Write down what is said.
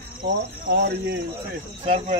और ये सर्व।